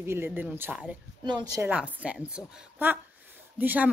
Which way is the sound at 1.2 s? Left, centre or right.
Right.